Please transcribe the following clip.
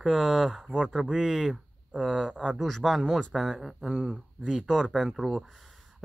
Că vor trebui aduși bani mulți în viitor pentru